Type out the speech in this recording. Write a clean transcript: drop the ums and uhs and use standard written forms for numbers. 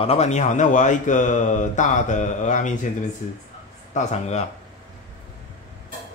老板你好，那我要一个大的蚵仔面线这边吃，大肠蚵仔。